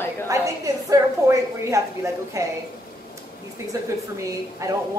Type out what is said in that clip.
I think there's a certain point where you have to be like, okay, these things are good for me. I don't